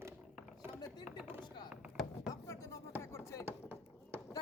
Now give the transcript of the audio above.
সামনে তিনটি পুরস্কার আপনার জন্য অপেক্ষা করছে।